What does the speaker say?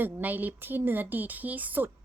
นึ่งในลิปที่เนื้อดีที่สุด